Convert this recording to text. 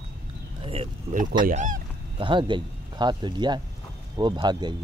अरे रुको यार, कहाँ गई? खा तो लिया, वो भाग गई।